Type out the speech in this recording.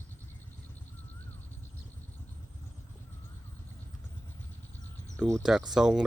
ดูจากทรง